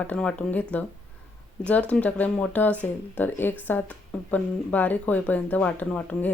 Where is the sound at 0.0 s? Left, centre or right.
Centre.